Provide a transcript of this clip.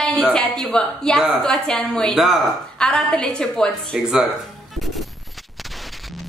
Inițiativă, ia situația în mâini. Da. Arată-le ce poți. Exact.